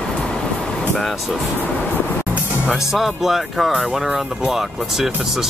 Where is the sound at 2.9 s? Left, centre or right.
Centre.